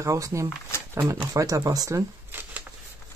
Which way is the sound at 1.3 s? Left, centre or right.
Right.